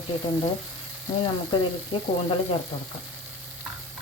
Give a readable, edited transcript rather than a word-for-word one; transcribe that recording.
ഇട്ടിട്ടുണ്ട്. ഇനി നമുക്കിതിലേക്ക് കൂന്തൽ ചേർത്ത് കൊടുക്കാം.